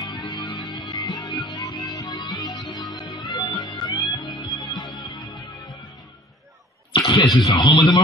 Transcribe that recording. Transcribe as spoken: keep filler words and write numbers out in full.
This is the home of the